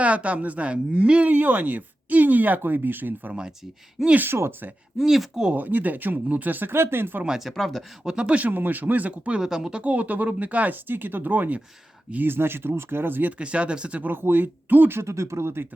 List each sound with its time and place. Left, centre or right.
0.0 s speech: right
1.3 s speech: right
4.3 s speech: right
4.9 s speech: centre
5.5 s speech: right
7.3 s speech: centre
8.0 s speech: centre
9.4 s speech: centre
9.8 s speech: right
10.8 s speech: right
13.4 s speech: right
14.1 s speech: right
14.9 s speech: right